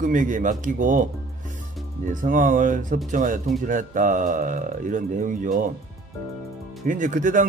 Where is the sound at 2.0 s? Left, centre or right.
Right.